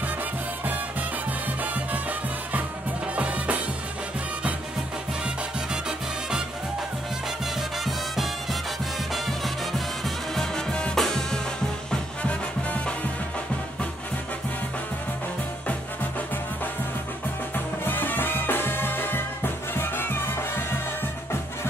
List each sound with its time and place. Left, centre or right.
3.2 s music: right
10.3 s music: centre
11.9 s music: left
17.8 s music: left